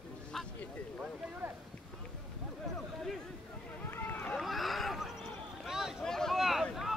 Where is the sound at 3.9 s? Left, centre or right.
Left.